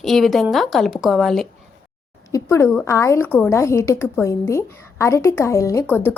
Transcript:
ఈ విధంగా కలుపుకోవాలి. ఇప్పుడు ఆయిల్ కూడా హీటెక్కిపోయింది. అరటికాయల్ని కొద్ది.